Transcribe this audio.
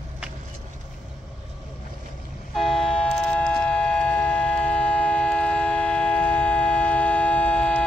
(no speech)